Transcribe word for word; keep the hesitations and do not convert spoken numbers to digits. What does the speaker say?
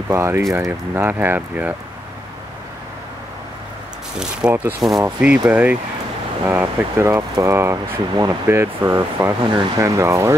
Body I have not had yet. Just bought this one off eBay. Uh, picked it up. Uh, actually won a bid for five hundred ten dollars.